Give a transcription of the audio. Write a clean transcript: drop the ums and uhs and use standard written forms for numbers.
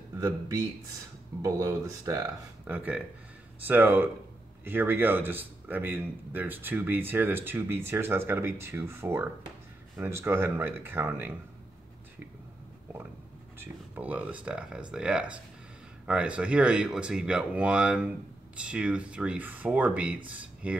The beats below the staff. Okay, so here we go. Just, I mean, there's 2 beats here, there's 2 beats here, so that's got to be 2, 4. And then just go ahead and write the counting. 2, 1, 2, below the staff as they ask. All right, so here it looks like you've got 1, 2, 3, 4 beats here.